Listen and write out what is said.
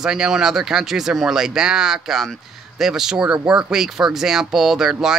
I know in other countries they're more laid back. They have a shorter work week, for example. Their